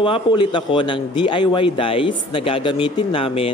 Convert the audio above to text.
Gawa po ulit ako ng DIY dice na gagamitin namin.